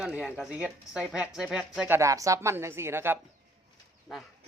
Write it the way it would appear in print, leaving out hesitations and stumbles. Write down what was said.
แห้งก็สิเฮ็ดใส่แพ็คใส่แพ็คใส่กระดาษซับมันจังซี่นะครับ นะ